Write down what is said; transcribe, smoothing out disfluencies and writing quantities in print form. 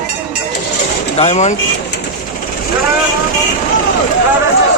Diamond.